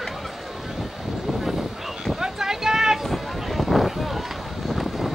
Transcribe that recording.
Go Tigers!